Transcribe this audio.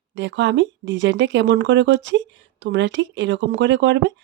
দেখো আমি ডিজাইনটা কেমন করে করছি, তোমরা ঠিক এরকম করে করবে।